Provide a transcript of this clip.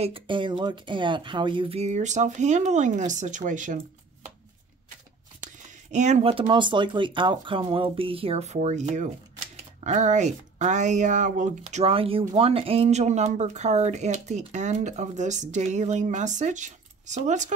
Take a look at how you view yourself handling this situation and what the most likely outcome will be here for you. All right, I will draw you one angel number card at the end of this daily message. So let's go.